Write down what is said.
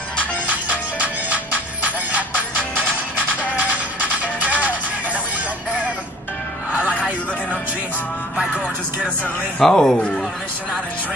I like how you look in them jeans. Might go and just get a Celine. Oh.